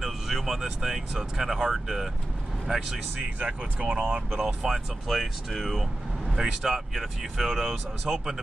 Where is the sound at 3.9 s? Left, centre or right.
Right.